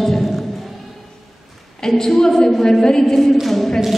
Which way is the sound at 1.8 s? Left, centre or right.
Centre.